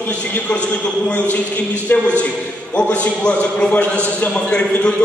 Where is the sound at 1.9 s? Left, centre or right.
Left.